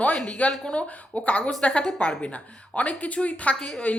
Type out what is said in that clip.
নয়, লিগাল কোনো ও কাগজ দেখাতে পারবে না, অনেক কিছুই থাকে। ওই।